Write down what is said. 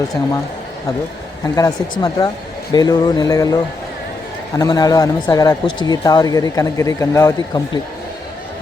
ಸಂಗಮ ಅದು. ಅಂಕಣ 6 ಮಾತ್ರ ಬೇಲೂರು, ನೆಲಗಲ್ಲು, ಹನುಮನಾಳು, ಹನುಮಸಾಗರ, ಕುಷ್ಟಗಿ, ತಾವರಗೆರೆ, ಕನಕಗಿರಿ, ಗಂಗಾವತಿ, ಕಂಪ್ಲಿ.